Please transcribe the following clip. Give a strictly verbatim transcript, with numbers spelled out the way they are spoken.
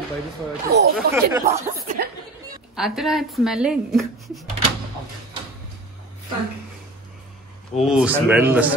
Oh, fucking bastard. Athira, it's smelling. Oh, smell.